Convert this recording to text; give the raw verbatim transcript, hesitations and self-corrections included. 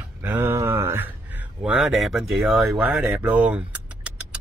Đó. Quá đẹp anh chị ơi, quá đẹp luôn.